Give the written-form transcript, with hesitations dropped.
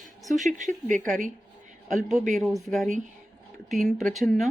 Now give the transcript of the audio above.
सुशिक्षित बेकारी, अल्प बेरोजगारी. तीन, प्रच्छन्न.